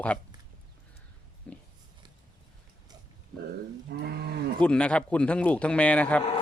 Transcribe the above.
ครับ นี่ คุณนะครับ คุณทั้งลูกทั้งแม่นะครับ